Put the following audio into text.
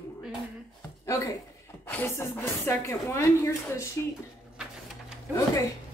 Okay, this is the second one. Here's the sheet. Okay.